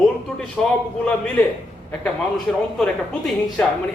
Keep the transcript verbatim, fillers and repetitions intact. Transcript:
ভুল ত্রুটি সবগুলা মিলে একটা মানুষের অন্তরে একটা প্রতিহিংসা, মানে।